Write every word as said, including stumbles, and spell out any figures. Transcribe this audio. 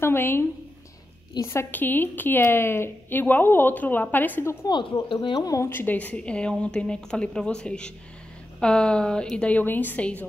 Também isso aqui, que é igual o outro lá, parecido com o outro. Eu ganhei um monte desse é, ontem, né, que eu falei pra vocês. Uh, e daí eu ganhei seis, ó.